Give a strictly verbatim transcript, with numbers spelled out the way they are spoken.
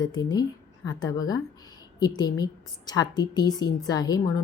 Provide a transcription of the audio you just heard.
पद्धतीने. आता बघा, इथे मी छाती तीस इंच आहे म्हणून.